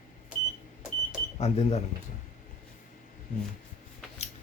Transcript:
안 된다는 거죠.